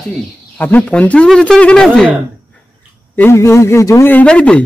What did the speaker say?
আপনি 50 বছর ধরে এখানে আছেন? এই এই জমি, এই বাড়িতেই?